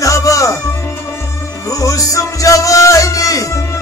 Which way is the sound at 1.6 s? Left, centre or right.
Left.